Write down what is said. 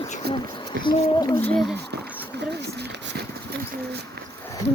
Мы уже друзья.